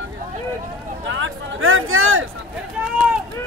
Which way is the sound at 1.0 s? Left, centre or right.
Right.